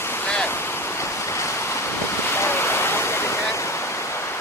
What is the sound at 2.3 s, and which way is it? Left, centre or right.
Waterfall, left.